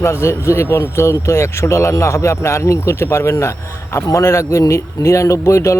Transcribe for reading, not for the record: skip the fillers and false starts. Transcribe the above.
আপনার যে পর্যন্ত $100 না হবে আপনি আর্নিং করতে পারবেন না। আপনি মনে রাখবেন $99।